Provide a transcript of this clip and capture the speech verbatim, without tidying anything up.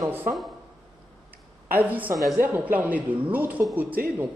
Enfin, Avis Saint-Nazaire, donc là on est de l'autre côté, donc.